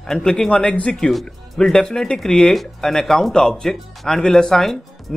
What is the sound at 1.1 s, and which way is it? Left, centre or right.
Speech, centre.